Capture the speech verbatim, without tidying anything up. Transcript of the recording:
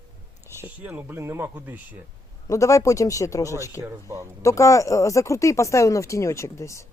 Ще, ну блін, нема куди ще. Ну, давай потім ще трошечки. Давай ще розбавимо. Тільки е, закрути і постав воно в тіньочок десь.